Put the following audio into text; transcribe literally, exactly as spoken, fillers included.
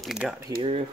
We got here.